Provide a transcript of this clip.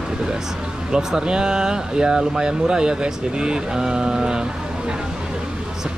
Gitu guys. Lobsternya ya lumayan murah ya guys. Jadi.